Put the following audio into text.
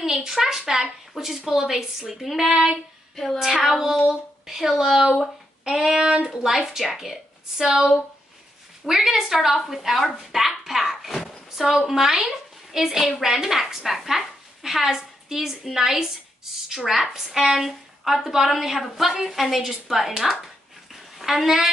A trash bag, which is full of a sleeping bag, pillow, towel, pillow, and life jacket. So we're gonna start off with our backpack. So mine is a Random Acts backpack. It has these nice straps, and at the bottom they have a button and they just button up. And then